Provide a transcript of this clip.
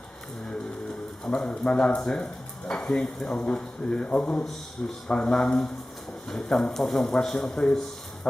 W Maladze. Piękny ogród z palmami, gdzie tam chodzą właśnie, o to jest.